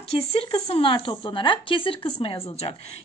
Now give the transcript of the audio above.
Kesir kısımlar toplanarak kesir kısmı yazılacak.